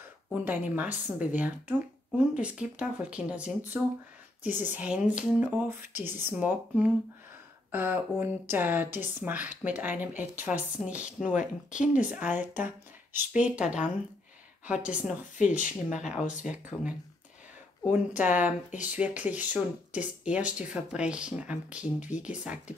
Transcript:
Und eine Massenbewertung. Und es gibt auch, weil Kinder sind so, dieses Hänseln oft, dieses Mobben. Und das macht mit einem etwas nicht nur im Kindesalter, später dann hat es noch viel schlimmere Auswirkungen. Und ist wirklich schon das erste Verbrechen am Kind. Wie gesagt, ich